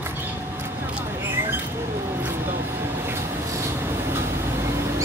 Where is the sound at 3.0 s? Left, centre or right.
Right.